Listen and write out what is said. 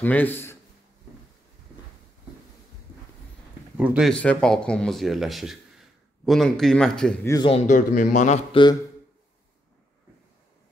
Burada isə balkonumuz yerləşir. Bunun qiyməti 114 min manatdır.